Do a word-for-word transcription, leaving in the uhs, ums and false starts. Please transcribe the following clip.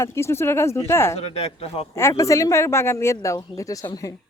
কৃষ্ণচূড়া গাছ দুটা, একটা হওয়া খুব একটা সেলিম ভাইয়ের বাগান ইয়ে দাও গেটের সামনে।